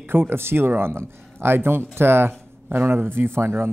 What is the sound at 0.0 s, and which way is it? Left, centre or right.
Speech, right.